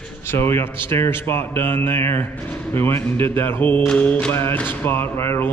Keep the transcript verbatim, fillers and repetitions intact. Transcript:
So we got the stair spot done there. We went and did that whole bad spot right along.